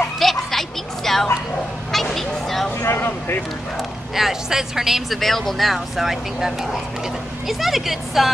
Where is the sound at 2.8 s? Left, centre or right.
Left.